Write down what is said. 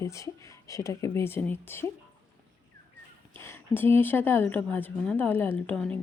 সেটাকে ভেজে নিচ্ছি। ঝিঙের সাথে আলুটা ভাজবো না, তাহলে আলুটা অনেক।